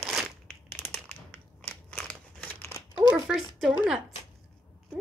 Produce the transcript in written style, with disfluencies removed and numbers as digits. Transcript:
Oh, our first donut.